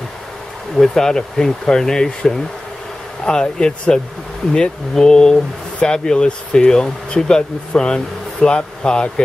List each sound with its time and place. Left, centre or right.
0.7 s speech: centre